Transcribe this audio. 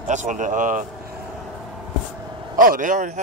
That's what the oh, they already have.